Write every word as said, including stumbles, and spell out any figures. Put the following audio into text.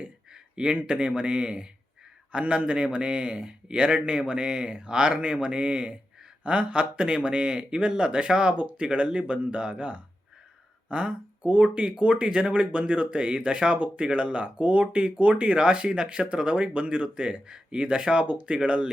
ಎಂಟನೇ ಮನೆ, ಹನ್ನೊಂದನೇ ಮನೆ, ಎರಡನೇ ಮನೆ, ಆರನೇ ಮನೆ, ಹತ್ತನೇ ಮನೆ, ಇವೆಲ್ಲ ದಶಾಭುಕ್ತಿಗಳಲ್ಲಿ ಬಂದಾಗ ಕೋಟಿ ಕೋಟಿ ಜನಗಳಿಗೆ ಬಂದಿರುತ್ತೆ ಈ ದಶಾಭುಕ್ತಿಗಳೆಲ್ಲ. ಕೋಟಿ ಕೋಟಿ ರಾಶಿ ನಕ್ಷತ್ರದವರಿಗೆ ಬಂದಿರುತ್ತೆ ಈ ದಶಾಭುಕ್ತಿಗಳಲ್ಲಿ.